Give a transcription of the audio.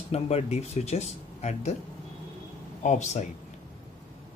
Number dip switches at the off side.